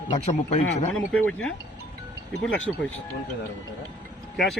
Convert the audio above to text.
1,30,000 ఇచ్చిన. మొన్న 30 వచ్చినా, ఇప్పుడు 1,00,000 రూపాయలు ఇచ్చిన. క్యాష్.